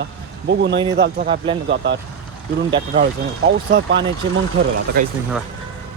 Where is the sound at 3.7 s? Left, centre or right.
Right.